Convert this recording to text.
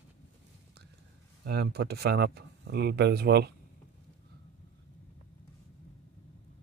And put the fan up a little bit as well.